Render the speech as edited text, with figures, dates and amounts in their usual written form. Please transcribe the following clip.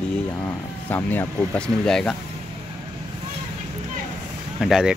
लिए यहाँ सामने आपको बस मिल जाएगा डायरेक्ट।